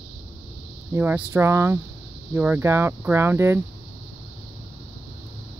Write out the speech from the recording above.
You are strong. You are grounded.